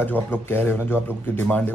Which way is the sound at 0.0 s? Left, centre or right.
Centre.